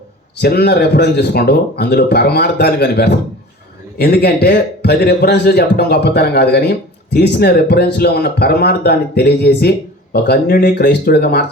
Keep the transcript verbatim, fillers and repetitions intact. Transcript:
చిన్న రెఫరెన్స్ తీసుకోండు, అందులో పరమార్థాన్ని కనిపెడతాం. ఎందుకంటే పది రెఫరెన్స్లు చెప్పడం గొప్పతనం కాదు, కానీ తీసిన రెఫరెన్స్లో ఉన్న పరమార్థాన్ని తెలియజేసి ఒక అన్యుని క్రైస్తవుడిగా మార్చ.